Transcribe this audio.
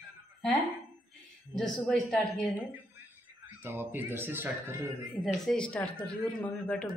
हैं जो सुबह स्टार्ट किए थे। तो वापिस इधर से स्टार्ट कर रहे हो? इधर से स्टार्ट कर रही हूँ। और मम्मी बैठो।